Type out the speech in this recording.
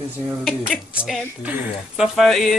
Che c'entra? Sto a fare.